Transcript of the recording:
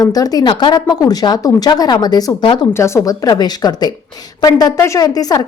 नंतर ती नकारात्मक ऊर्जा तुमच्या घरामध्ये सुद्धा तुमच्यासोबत प्रवेश करते. पण दत्त जयंती सारख्या